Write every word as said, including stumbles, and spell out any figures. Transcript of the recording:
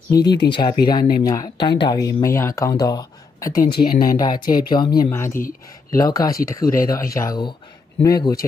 မည်သည့်သင်္ချာဗေဒနှင့်မျှတိုင်းတာ၍မရကောင်းသောအသင်္ချေအနန္တကျယ်ပြောမြင့်မားသည့်လောကရှိတစ်ခုတည်းသောအရာကိုနွဲ့ကို